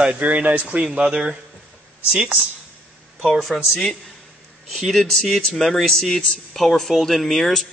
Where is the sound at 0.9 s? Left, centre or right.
Right.